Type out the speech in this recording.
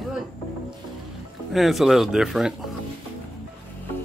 It's a little different.